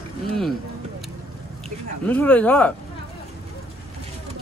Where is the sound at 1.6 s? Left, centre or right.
Centre.